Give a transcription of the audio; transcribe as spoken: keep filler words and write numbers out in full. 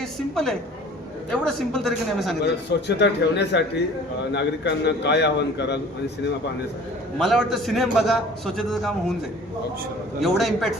Simple आहे, एवढं simple तरीकेने आम्ही सांगितलं. बरं, स्वच्छता ठेवण्यासाठी अ, नागरिकांना काय आवाहन कराल आणि सिनेमा पाहण्यासाठी? मला वाटतं सिनेमा बघा, स्वच्छतेचं काम होऊन जाईल. एवढा इम्पॅक्ट.